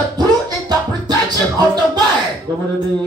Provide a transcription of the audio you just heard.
True interpretation of the word. Gɔmeɖeɖe.